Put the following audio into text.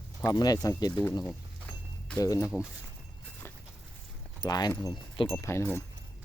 ความไม่ได้สังเกตดูนะผม เจอนะผม ปลายนะผมต้นกอไผ่นะผม